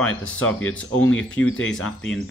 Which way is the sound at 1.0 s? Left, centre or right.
Centre.